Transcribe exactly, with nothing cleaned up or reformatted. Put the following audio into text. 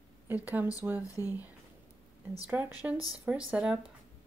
It comes with the instructions for setup.